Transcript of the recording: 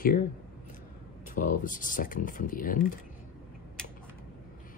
Here, 12 is the second from the end.